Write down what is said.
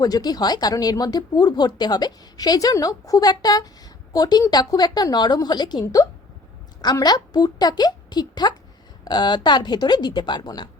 উপযোগী হয়, কারণ এর মধ্যে পুর ভরতে হবে। সেই জন্য খুব একটা কোটিংটা খুব একটা নরম হলে কিন্তু আমরা পুরটাকে ঠিকঠাক তার ভেতরে দিতে পারবো না।